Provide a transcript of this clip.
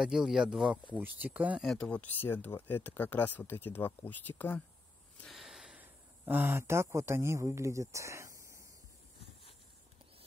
Садил я два кустика. Это вот все два, это как раз вот эти два кустика. Так вот они выглядят.